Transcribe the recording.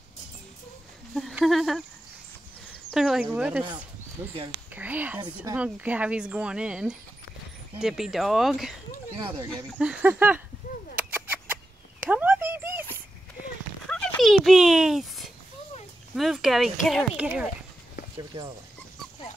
They're like, what is Move, Gabby. Grass? Oh, Gabby's going in. Dippy dog. Get out of there, Gabby. Come on, babies. Hi, babies. Move, Gabby. Get her, get her. Gabby, get out of there.